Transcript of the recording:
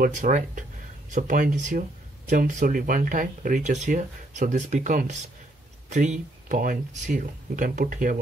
Towards right. So point is here, jumps only one time, reaches here, so this becomes 3.0. You can put here.